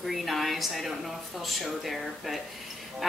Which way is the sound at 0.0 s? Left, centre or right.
Centre.